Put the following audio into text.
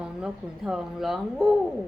นกขุนทองร้องวู้